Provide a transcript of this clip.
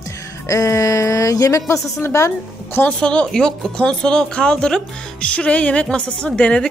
Yemek masasını ben konsolu kaldırıp şuraya yemek masasını denedik.